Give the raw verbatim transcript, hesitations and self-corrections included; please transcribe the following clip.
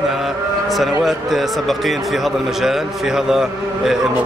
سنوات سباقين في هذا المجال، في هذا الموضوع.